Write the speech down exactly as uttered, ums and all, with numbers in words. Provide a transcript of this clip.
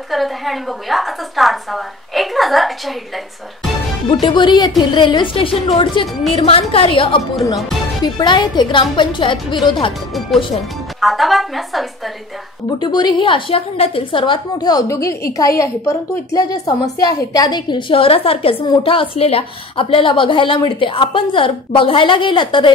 करत आहे आणि बघूया आजचा स्टार सवार. एक नजर आजच्या हेडलाईन्सवर. बुटीबोरी येथील रेल्वे स्टेशन रोडचे निर्माण कार्य अपूर्ण. पिपळा येथे ग्रामपंचायत विरोधात उपोषण. आता बातम्या सविस्तररित्या. बुटीबोरी ही आशिया खंडातील सर्वात मोठी औद्योगिक इकाई आहे, परंतु इथल्या ज्या समस्या आहेत त्या देखील शहरासारख्याच मोठ्या असलेल्या आपल्याला बघायला मिळते. आपण जर बघायला गेला तर.